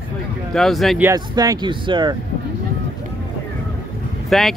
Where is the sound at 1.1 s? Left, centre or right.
Centre.